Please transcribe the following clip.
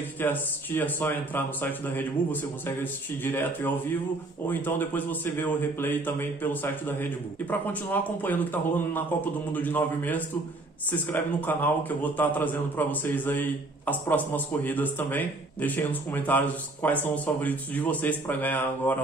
Que quer assistir, é só entrar no site da Red Bull, você consegue assistir direto e ao vivo, ou então depois você vê o replay também pelo site da Red Bull. E para continuar acompanhando o que está rolando na Copa do Mundo de Nove Mesto, se inscreve no canal que eu vou estar trazendo para vocês aí as próximas corridas também. Deixem aí nos comentários quais são os favoritos de vocês para ganhar agora.